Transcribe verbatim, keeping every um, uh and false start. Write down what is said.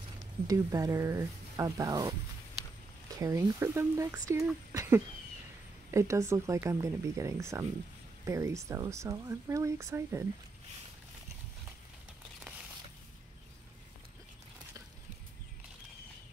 do better about caring for them next year. It does look like I'm gonna be getting some berries though, so I'm really excited.